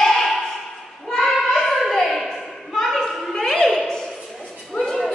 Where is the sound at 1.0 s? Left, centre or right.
Centre.